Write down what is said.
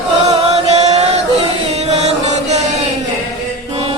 করে দিবেন।